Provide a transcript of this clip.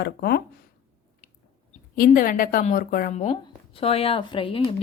இருக்கும். இந்த வெண்டைக்காய் மோர் குழம்பும் சோயா ஃப்ரையும் எப்படி